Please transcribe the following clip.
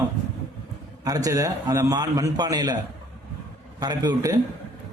அரைச்சதை அந்த மண்பானையில் பரப்பி விட்டு.